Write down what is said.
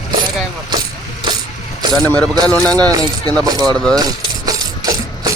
దాన్ని మిరపకాయలు ఉండగా నీకు కింద పక్క పడుతుంది.